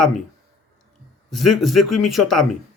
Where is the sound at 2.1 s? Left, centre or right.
Centre.